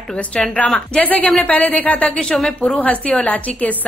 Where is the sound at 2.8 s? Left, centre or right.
Left.